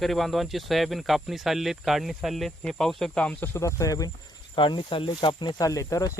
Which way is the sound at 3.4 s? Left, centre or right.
Left.